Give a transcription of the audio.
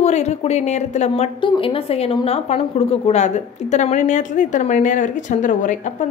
ஓரை இருக்கக்கூடிய நேரத்தில் மட்டும் என்ன செய்யணும்னா பணம் கொடுக்கக்கூடாது. இத்தனை மணி நேரத்துலேருந்து இத்தனை மணி நேரம் வரைக்கும் சந்திர ஓரை. அப்போ.